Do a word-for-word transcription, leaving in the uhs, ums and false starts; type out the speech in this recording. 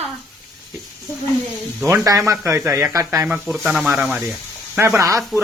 दोन टायमाक खायचा, एकाच टायमाक पुरताना मारामारी आहे. नाही, पण आज पुरा.